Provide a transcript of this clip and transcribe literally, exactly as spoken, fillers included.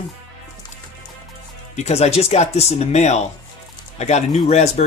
Because I just got this in the mail. I got a new Raspberry.